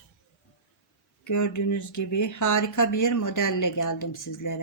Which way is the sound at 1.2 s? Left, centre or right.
Left.